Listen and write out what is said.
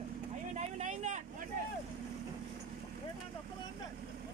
අයින් අයින් අයින්.